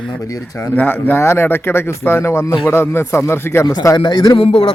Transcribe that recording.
വലിയൊരു ചാനൽ. ഞാൻ ഇടയ്ക്കിടയ്ക്ക് ഉസ്താദിനെ വന്ന് ഇവിടെ വന്ന് സന്ദർശിക്കാറുണ്ട്. ഉസ്താദിനെ ഇതിനു മുമ്പ് ഇവിടെ.